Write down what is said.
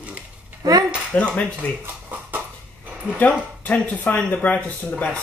They're not meant to be. You don't tend to find the brightest and the best.